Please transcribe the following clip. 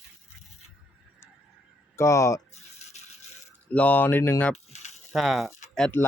ก็ รอนิดนึงครับ ถ้าแอด